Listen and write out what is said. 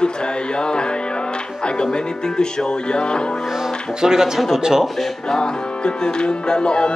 To tell ya, I got many things to show ya. 목소리가 참 좋죠? គិតតែរឿងដែលល្អ។